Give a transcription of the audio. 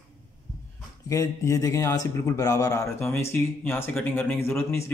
ठीक है, ये देखें यहाँ से बिल्कुल बराबर आ रहा है, तो हमें इसकी यहाँ से कटिंग करने की ज़रूरत नहीं, सिर्फ।